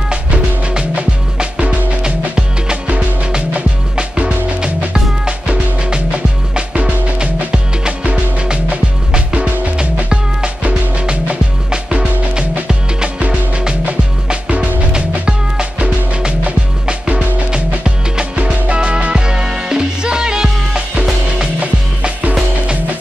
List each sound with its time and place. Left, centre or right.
0.1 s music: right
3.9 s music: right
14.9 s music: right
17.5 s music: right